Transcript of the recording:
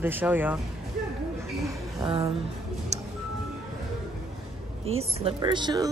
To show y'all. These slipper shoes.